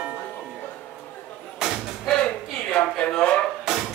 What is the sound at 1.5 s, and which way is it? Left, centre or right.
Slam, centre.